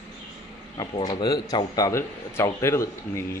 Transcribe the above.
അപ്പോൾ അത് ചവിട്ടരുത്.